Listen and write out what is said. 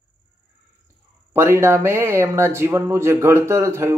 પરિણામે એમના જીવનનું જે ઘડતર થયું.